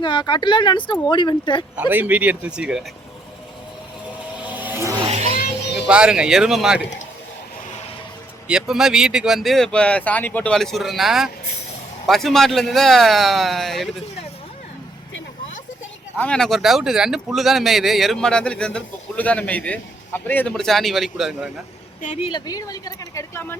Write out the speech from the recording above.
கட்டில நினைச்சிட்டு ஓடி வந்துட்டேன். அதையும் வீடியோ எடுத்து வச்சுக்கிறேன். இங்க பாருங்க, எருமை மாடு. எப்பவுமே வீட்டுக்கு வந்து இப்போ சாணி போட்டு வலிச்சு விட்றேன்னா பசு மாட்டுல இருந்து தான் எடுத்து. ஆமா, எனக்கு ஒரு டவுட், இது ரெண்டும் புல்லு தானே மேயுது. எருமை மாடா இருந்தாலும் இது இருந்தாலும் புல்லு தானே மேயுது. அப்புறம் இது மட்டும் சாணி வலிக்கூடாதுங்கிறாங்க. தெரியல, வீடு வலிக்கிற கணக்கு எடுக்கலாமான்னு.